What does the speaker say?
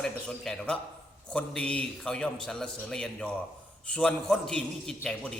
ได้ไปสนใจดอกเนาะ คนดีเขาย่อมสรรเสริญและเยินยอ ส่วนคนที่มีจิตใจบ่ดี